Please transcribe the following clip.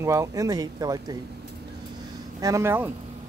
Well in the heat. They like the heat. And a melon.